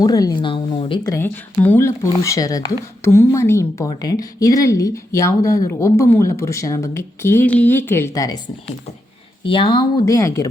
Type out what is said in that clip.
ಮೂರಲ್ಲಿ ನಾವು ನೋಡಿದರೆ ಮೂಲ ಪುರುಷರದ್ದು ತುಂಬಾ ಇಂಪಾರ್ಟೆಂಟ್. ಇದರಲ್ಲಿ ಯಾವುದಾದರೂ ಒಬ್ಬ ಮೂಲ ಪುರುಷನ ಬಗ್ಗೆ ಕೇಳಿಯೇ ಕೇಳ್ತಾರೆ ಸ್ನೇಹಿತರೆ, ಯಾವುದೇ ಆಗಿರ್ಬೋದು.